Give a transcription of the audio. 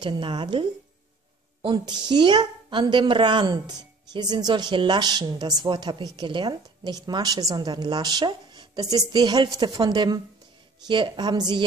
Der Nadel und hier an dem Rand, hier sind solche Laschen, das Wort habe ich gelernt, nicht Masche, sondern Lasche. Das ist die Hälfte von dem, hier haben Sie